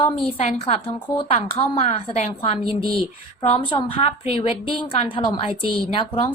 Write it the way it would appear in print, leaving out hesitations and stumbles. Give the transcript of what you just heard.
มีแฟนคลับทั้งคู่ต่างเข้ามาแสดงความยินดี พร้อมชมภาพพรีเวดดิ้งการถล่มไอจีนักร้อง